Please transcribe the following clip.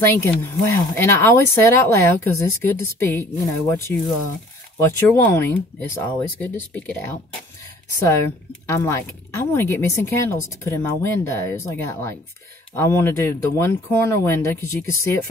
Thinking, wow, and I always say it out loud because it's good to speak, you know, what you're wanting. It's always good to speak it out. So I'm like, I want to get me some candles to put in my windows. I want to do the one corner window because you can see it.